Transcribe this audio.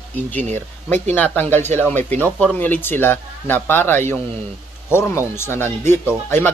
Engineer, may tinatanggal sila o may pinoformulate sila na para yung hormones na nandito ay